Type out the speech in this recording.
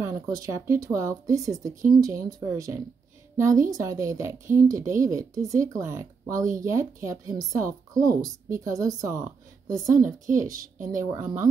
Chronicles chapter 12, this is the King James Version. Now these are they that came to David to Ziklag, while he yet kept himself close because of Saul, the son of Kish, and they were among